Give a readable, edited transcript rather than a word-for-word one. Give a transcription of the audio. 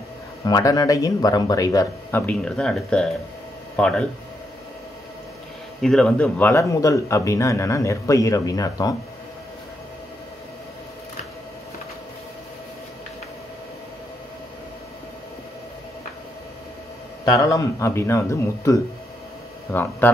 மடநடையின் வரம்பறைவர் அப்படிங்கிறது அடுத்த பாடல். இதில் வந்து வளர்முதல் அப்படின்னா என்னென்னா நெற்பயிர் அப்படின்னு அர்த்தம். தரளம் அப்படின்னா வந்து முத்து. அதான்.